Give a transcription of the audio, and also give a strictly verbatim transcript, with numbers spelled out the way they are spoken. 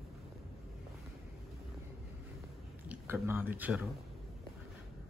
ఇక్కడ నాది ఇచ్చారు.